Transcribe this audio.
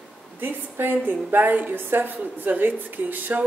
This painting by Yosef Zaritsky shows